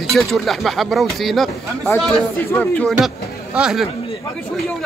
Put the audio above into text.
الدجاج واللحمة حمراء وزينه. هاد بابتونا أهلا.